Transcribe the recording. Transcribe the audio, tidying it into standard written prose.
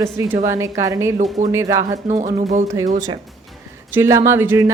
પ્રસરી જવાને કારણે લોકોને રાહતનો અનુભવ થયો છે. જિલ્લામાં વીજળીના